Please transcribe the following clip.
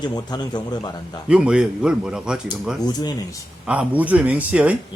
못하는 경우를 말한다. 이거 뭐예요? 이걸 뭐라고 하지, 이런 걸? 무주의 맹시. 아, 무주의 맹시의?